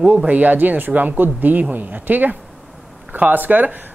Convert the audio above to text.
वो भैया जी इंस्टाग्राम को दी हुई हैं, ठीक है। खासकर।